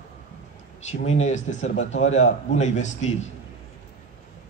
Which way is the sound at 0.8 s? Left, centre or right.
Left.